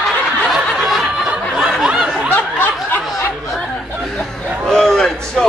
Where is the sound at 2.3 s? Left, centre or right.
Left.